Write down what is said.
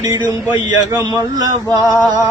வையகம் அல்லவா.